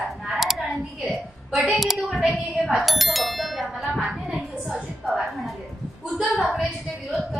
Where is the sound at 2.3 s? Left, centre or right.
Centre.